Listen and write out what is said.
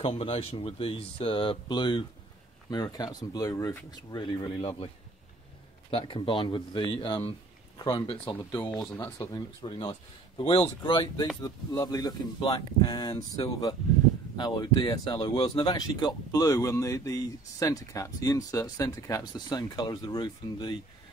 Combination with these blue mirror caps and blue roof looks really, really lovely. That combined with the chrome bits on the doors and that sort of thing looks really nice. The wheels are great. These are the lovely looking black and silver alloy DS alloy wheels, and they've actually got blue on the centre caps, the insert centre caps, the same colour as the roof and the